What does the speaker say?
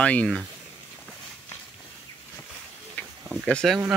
Vaina. Aunque sean unas